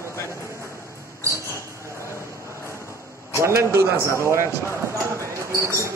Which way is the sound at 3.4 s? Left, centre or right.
Right.